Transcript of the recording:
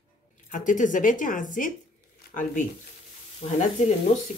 حطيت الزبادي على الزيت على البيض، وهنزل النص.